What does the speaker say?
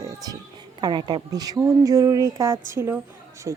হয়েছি, কারণ একটা ভীষণ জরুরি কাজ ছিল, সেই।